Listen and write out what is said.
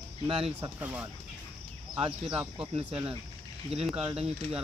मैं अनिल सक्करवाल आज फिर आपको अपने channel green garden.